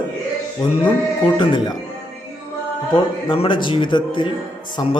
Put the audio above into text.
ഒന്നും കൂട്ടുന്നില്ല. അപ്പോൾ നമ്മുടെ ജീവിതത്തിൽ സമ്പത്ത്.